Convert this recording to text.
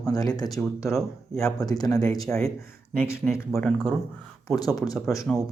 झाले, त्याची उत्तरं ह्या पद्धतीनं द्यायची आहेत. Next next button करून पुढचं पुढचा प्रश्न.